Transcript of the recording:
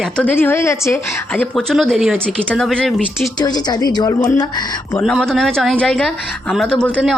এত দেরি হয়ে গেছে, আজ প্রচণ্ড দেরি হয়েছে। খ্রিস্টান অফিসে বৃষ্টি হয়েছে, চারিদিকে জল বন্যা বন্যা মতন হয়ে গেছে অনেক জায়গা। আমরা তো বলতে নেই।